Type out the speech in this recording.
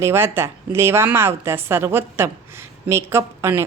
લેવામાં આવતા સર્વોત્તમ મેકઅપ અને.